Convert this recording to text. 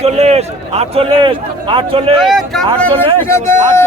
40, 48, 48, 48।